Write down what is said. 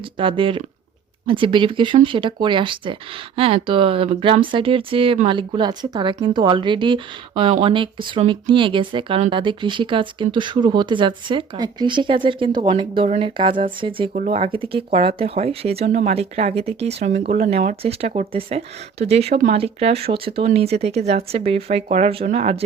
তাদের যে ভেরিফিকেশন সেটা করে আসছে। হ্যাঁ, তো গ্রাম সাইডের যে মালিকগুলো আছে তারা কিন্তু অলরেডি অনেক শ্রমিক নিয়ে গেছে, কারণ তাদের কৃষিকাজ কিন্তু শুরু হতে যাচ্ছে। কৃষিকাজের কিন্তু অনেক ধরনের কাজ আছে যেগুলো আগে থেকে করাতে হয়, সেই জন্য মালিকরা আগে থেকেই শ্রমিকগুলো নেওয়ার চেষ্টা করতেছে। তো যেসব মালিকরা সচেতন নিজে থেকে যাচ্ছে ভেরিফাই করার জন্য, আর।